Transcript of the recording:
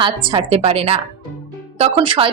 হাত ছাড়তে পারে না। তখন।